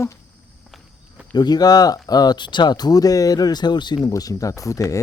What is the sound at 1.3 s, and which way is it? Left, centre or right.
Speech, centre.